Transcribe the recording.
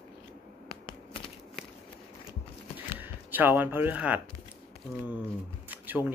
ชาววันพฤหัส ช่วง